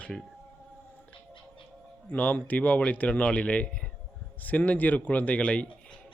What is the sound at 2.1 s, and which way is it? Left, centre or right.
A man's voice, left.